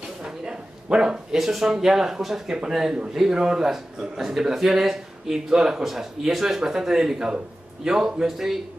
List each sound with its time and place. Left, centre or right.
0.2 s bow-wow: centre
1.3 s a man's voice: centre